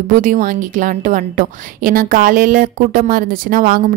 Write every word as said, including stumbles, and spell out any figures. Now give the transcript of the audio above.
விபூதியும் வாங்கிக்கலான்ட்டு வந்துட்டோம். ஏன்னா காலையில் கூட்டமாக இருந்துச்சுன்னா வாங்க முடியாது.